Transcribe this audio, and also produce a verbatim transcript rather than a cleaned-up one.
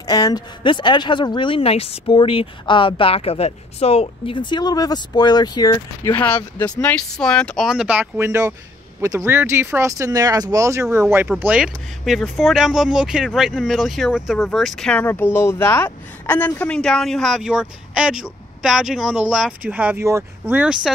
And this Edge has a really nice sporty uh, back of it. So you can see a little bit of a spoiler here. You have this nice slant on the back window with the rear defrost in there, as well as your rear wiper blade. We have your Ford emblem located right in the middle here with the reverse camera below that. And then coming down, you have your Edge badging on the left. You have your rear sensor.